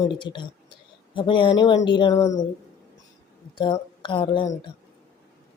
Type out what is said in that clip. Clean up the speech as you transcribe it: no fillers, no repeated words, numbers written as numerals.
മേടിച്ചിട്ടാണ്. അപ്പോൾ ഞാൻ വണ്ടിയിലാണ് വന്നത്, കാറിലാണ് കേട്ടോ.